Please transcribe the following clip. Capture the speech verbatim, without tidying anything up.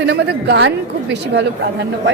সিনেমাতে গান খুব বেশি ভালো প্রাধান্য পায়।